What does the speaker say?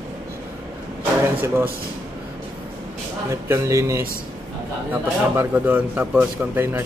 So ayan si boss. Neptune linis. Tapos ng barko doon. Tapos container.